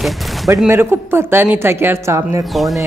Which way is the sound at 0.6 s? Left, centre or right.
Right.